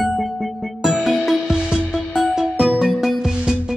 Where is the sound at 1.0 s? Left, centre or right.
Centre.